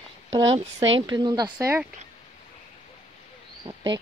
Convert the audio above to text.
Planto sempre, não dá certo. Até